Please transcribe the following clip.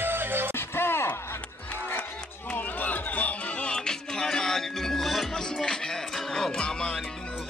Paamaani ɗum ko holɗum? He, paamaani ɗum ko.